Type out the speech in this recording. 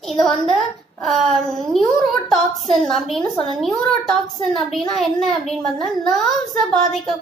இது வந்து நியூரோடாக்சின் அப்படின்னு சொன்னோம். நியூரோடாக்சின் அப்படின்னா என்ன அப்படின்னு பார்த்தீங்கன்னா நர்வ்ஸை பாதிக்க.